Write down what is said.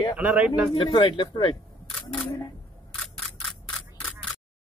Anna ரைட்ண்ணா. Left right, left right.